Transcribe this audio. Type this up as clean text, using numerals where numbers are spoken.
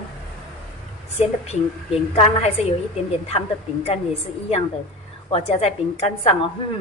咸的饼干，还是有一点点汤的饼干也是一样的，我加在饼干上哦。